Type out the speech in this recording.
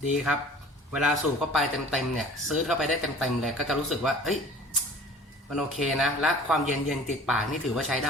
ดีครับ เวลาสูบเข้าไปเต็มๆเนี่ยซื้อเข้าไปได้เต็มๆเลยก็จะรู้สึกว่าเอ้ย มันโอเคนะ และความเย็นๆติดปากนี่ถือว่าใช้ได้